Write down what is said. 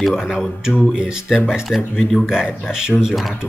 And I will do a step-by-step video guide that shows you how to